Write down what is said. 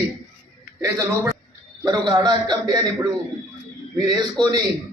అయితే లోపల మరి ఒక అడా కమిటీ అని ఇప్పుడు మీరు వేసుకొని.